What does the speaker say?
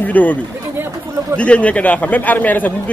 Vidéo bi jigéen ñee ko daa xam même armée sax bu.